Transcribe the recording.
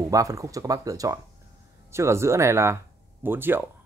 Ba phân khúc cho các bác lựa chọn. Chiếc ở giữa này là 4 triệu.